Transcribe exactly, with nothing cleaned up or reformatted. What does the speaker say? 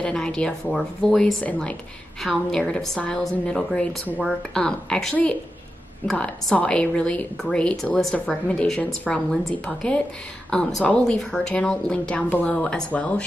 An idea for voice and like how narrative styles and middle grades work. Um, I actually got saw a really great list of recommendations from Lindsay Puckett. Um, so I will leave her channel linked down below as well.